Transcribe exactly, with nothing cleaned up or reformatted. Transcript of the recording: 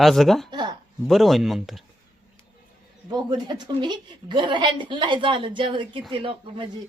असं का? हा. बरं होईन मग तर. बघू द्या तुम्ही, घर हँडल नाही झालं ज्या किती लोक म्हणजे.